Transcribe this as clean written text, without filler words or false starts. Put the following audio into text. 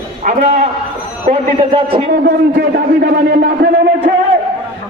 আমরা কর দিতে যাচ্ছি। জনগণ যে দাবি দাবা নিয়ে মাঠে নেমেছে।